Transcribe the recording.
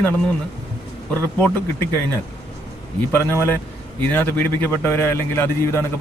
നടന്നു എന്ന് ഒരു റിപ്പോർട്ട് കിട്ടിക്കഴിഞ്ഞാൽ ഈ പറഞ്ഞ പോലെ ഇതിനകത്ത് പീഡിപ്പിക്കപ്പെട്ടവരെ അല്ലെങ്കിൽ അതിജീവിത എന്നൊക്കെ.